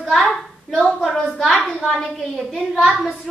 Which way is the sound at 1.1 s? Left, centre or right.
Centre.